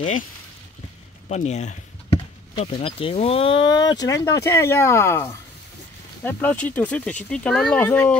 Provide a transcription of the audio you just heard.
Bao nhiêu tôi phải nói chị ô chỉ đánh đâu thế ya em bao nhiêu tuổi thì chỉ cho nó lo thôi.